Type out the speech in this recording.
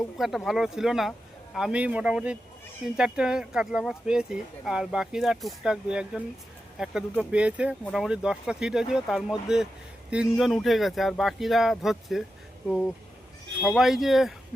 খুব একটা ভালো ছিল না। আমি মোটামুটি 3-4টে কাতলা মাছ পেয়েছি, আর বাকিরা টুকটাক দু একজন একটা দুটো পেয়েছে। মোটামুটি 10টা সিট হয়েছিল, তার মধ্যে 3 জন উঠে গেছে আর বাকিরা ধরছে। তো সবাই যে